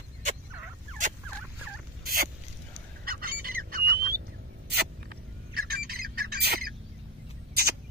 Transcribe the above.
(no speech)